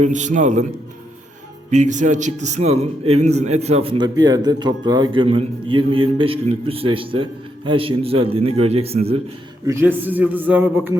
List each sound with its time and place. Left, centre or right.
0.0 s a man's voice: right
1.7 s a man's voice: right
9.6 s a man's voice: centre